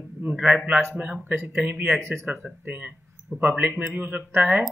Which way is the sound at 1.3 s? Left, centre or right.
Right.